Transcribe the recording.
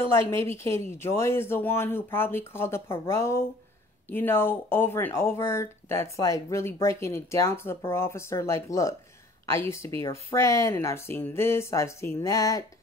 Like maybe Katie Joy is the one who probably called the parole, you know, over and over. That's like really breaking it down to the parole officer. Like, look, I used to be your friend and I've seen this, I've seen that.